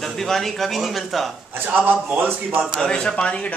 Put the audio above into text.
डब्बी पानी कभी नहीं मिलता। अच्छा, अब आप मॉल्स की बात कर रहे हैं। हमेशा पानी के।